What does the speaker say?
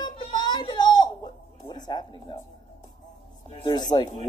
To find it all. What is happening though? There's like.